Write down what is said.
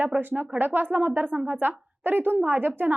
प्रश्न खडकवासला मतदारसंघाचा, तर इथून भाजपच्या.